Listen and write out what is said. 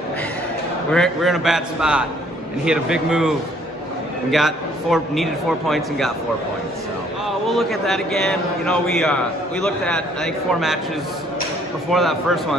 We're in a bad spot, and he had a big move and needed 4 points and got 4 points. So we'll look at that again. You know, we looked at, I think, 4 matches before that first one.